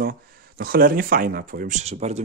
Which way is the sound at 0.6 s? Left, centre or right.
Right.